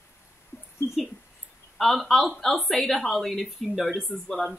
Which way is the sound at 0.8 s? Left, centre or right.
Left.